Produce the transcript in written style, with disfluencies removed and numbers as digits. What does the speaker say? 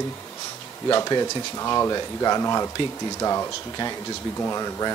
You gotta pay attention to all that. You gotta know how to pick these dogs. You can't just be going around.